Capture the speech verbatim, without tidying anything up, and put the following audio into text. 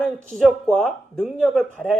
기적과 능력을 발휘.